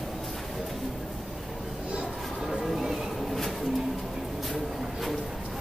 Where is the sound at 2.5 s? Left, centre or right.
Centre.